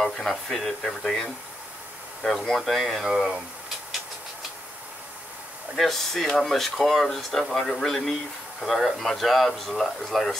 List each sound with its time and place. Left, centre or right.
0.0 s speech: centre
5.8 s speech: centre